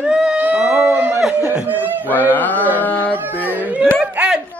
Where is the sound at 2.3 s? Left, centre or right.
Left.